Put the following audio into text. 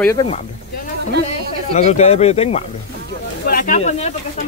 Yo tengo hambre. No sé ustedes, pero yo tengo hambre. Por acá poner porque estamos.